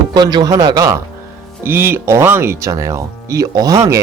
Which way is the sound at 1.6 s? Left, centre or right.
Right.